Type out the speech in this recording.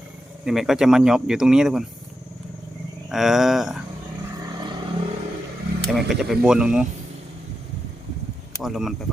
นี่เม็ดก็จะมาหยบอยู่ตรงนี้ทุกคน เออ แต่เม็ดก็จะไปบนตรงนู้น เพราะลมมันไป